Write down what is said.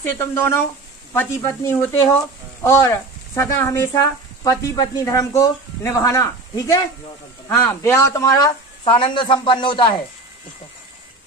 से तुम दोनों पति पत्नी होते हो और सदा हमेशा पति पत्नी धर्म को निभाना, ठीक है? हाँ, ब्याह तुम्हारा सानंद संपन्न होता है।